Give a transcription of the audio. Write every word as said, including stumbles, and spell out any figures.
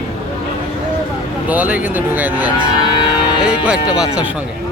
দলে কিন্তু ঢুকাই দিয়ে যাচ্ছে এই কয়েকটা বাচ্চার সঙ্গে।